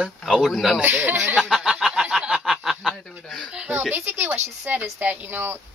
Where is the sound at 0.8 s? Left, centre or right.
Right.